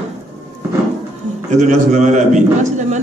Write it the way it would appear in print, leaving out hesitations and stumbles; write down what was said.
E dunia silamɛya la bi.